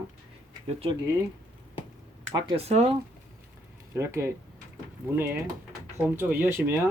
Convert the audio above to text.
이쪽이 밖에서 이렇게 문에 홈 쪽에 이으시면.